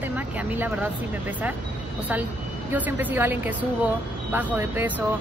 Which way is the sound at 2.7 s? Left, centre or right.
Centre.